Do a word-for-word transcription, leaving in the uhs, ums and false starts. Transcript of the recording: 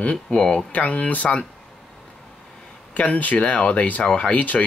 和更新。跟住咧，我哋就喺最